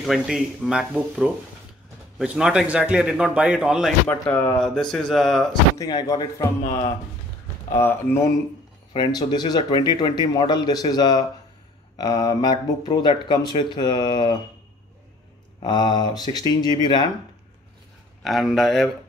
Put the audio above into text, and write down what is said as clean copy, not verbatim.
20 MacBook Pro, which not exactly, I did not buy it online, but this is something I got it from a known friend. So this is a 2020 model. This is a MacBook Pro that comes with 16 GB RAM, and